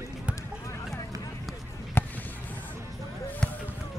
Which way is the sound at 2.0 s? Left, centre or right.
Left.